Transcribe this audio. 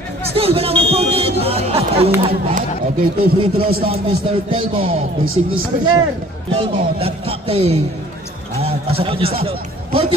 Steal by number 14. Okay, two free throws on Mr. Telmo. Facing his first. Telmo, that captain. Ayan, pasok ang isa. 40.